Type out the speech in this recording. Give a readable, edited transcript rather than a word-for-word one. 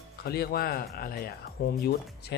เขาเรียกว่าอะไรอะ Home Use ใช้